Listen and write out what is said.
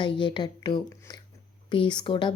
అయ్యేటట్టు పీస్ కూడా.